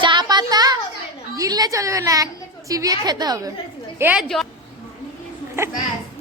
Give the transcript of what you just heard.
চা পাতা গিললে চলবে না, চিবিয়ে খেতে হবে। এ।